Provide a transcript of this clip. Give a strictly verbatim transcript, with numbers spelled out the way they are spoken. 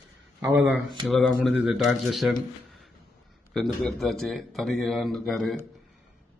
அவ்வளோதான், இவ்வளோதான் முடிஞ்சது டிரான்ஸ்லேஷன். ரெண்டு பேர் எடுத்தாச்சு. தனியாக இருக்காரு.